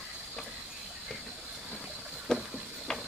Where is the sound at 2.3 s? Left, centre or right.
Centre.